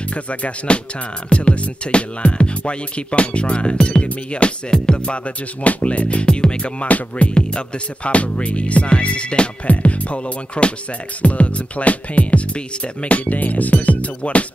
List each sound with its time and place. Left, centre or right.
0.1 s speech: left